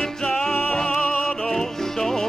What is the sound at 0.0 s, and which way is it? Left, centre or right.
Music, centre.